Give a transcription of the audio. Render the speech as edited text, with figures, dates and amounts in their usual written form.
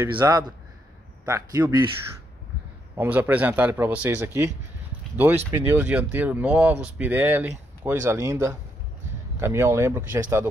Revisado. Tá aqui o bicho. Vamos apresentar ele para vocês aqui. Dois pneus dianteiros novos, Pirelli, coisa linda. Caminhão, lembro que já está.